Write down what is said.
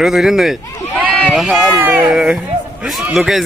Ro tu nui. Hello. Look at.